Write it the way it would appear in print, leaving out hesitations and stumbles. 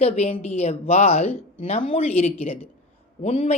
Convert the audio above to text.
வேண்டிய வாள் நம்முள் இருக்கிறது. உண்மை.